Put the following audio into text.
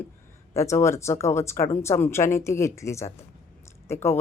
त्याचं वरचं कवच काढून चमच्याने ती घेतली जाते. ते कवच.